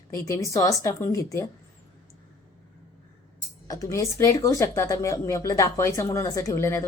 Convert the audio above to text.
तर इथे मी सॉस टाकून घेते. तुम्ही हे स्प्रेड करू शकता. आता मी आपलं दाखवायचं म्हणून असं ठेवलं नाही.